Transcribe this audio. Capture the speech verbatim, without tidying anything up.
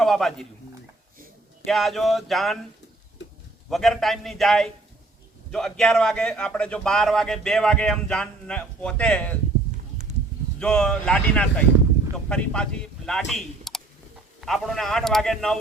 બાબાજી રહ્યું કે આ જો જાન વગર ટાઈમની જાય, જો અગિયાર વાગે આપણે જો બાર વાગે બે વાગે એમ જાન ન- પોતે જો લાડી ના થઈ તો ફરી પાછી લાડી આપણને આઠ વાગે નવ.